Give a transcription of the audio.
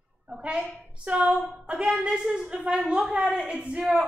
Okay, so again, this is, if I look at it, it's 0.